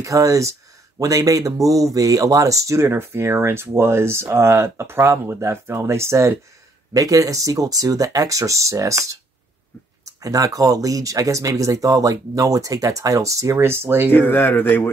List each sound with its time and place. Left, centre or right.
0.0 s speech: right
6.9 s speech: right
10.2 s speech: right
14.1 s speech: left